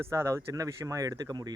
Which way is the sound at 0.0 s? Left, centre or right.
Right.